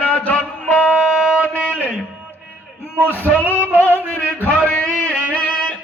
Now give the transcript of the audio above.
জন্ম নিলে মুসলমানের ঘরে।